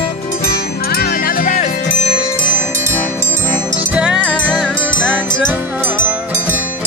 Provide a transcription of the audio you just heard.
Another verse.